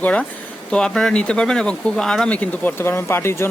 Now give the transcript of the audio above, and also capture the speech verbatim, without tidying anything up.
করা। তো আপনারা নিতে পারবেন এবং খুব আরামে কিন্তু পরতে পারবেন পার্টির জন্য।